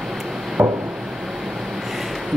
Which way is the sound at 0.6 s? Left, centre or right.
Right.